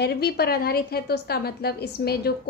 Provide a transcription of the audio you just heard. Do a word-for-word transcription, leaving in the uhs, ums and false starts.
भैरवी पर आधारित है तो उसका मतलब इसमें जो।